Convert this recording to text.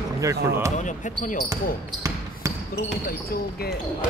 김열콜라. 전혀 패턴이 없고, 그러고 보니까 이쪽에.